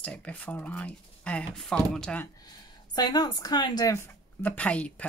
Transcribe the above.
It before I fold it. So that's kind of the paper.